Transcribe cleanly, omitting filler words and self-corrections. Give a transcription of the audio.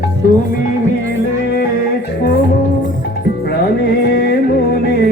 তুমি মিলেছ মোর প্রাণে মনে।